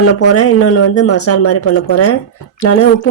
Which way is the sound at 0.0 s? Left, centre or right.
Left.